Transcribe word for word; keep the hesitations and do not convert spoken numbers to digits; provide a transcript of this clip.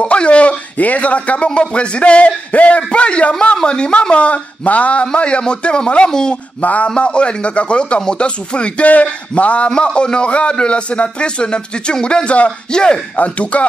Oyo ezalaka bongo président epai ya mama ni mama, mama ya Motema malamu, mama oyo alingaka koyoka moto asouffrir te, mama honorable la sénatrice Neftiti Ngudianza. Ye en tout cas.